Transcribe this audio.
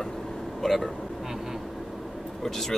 whatever. Which is really